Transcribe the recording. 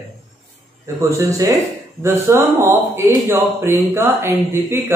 The question says the sum of age of Priyanka and Deepika.